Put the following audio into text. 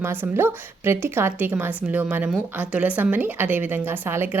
మాసంలో ప్రతి కార్తీక మాసంలో మనము ఆ తులసమ్మని అదేవిధంగా సాలగ్రామ.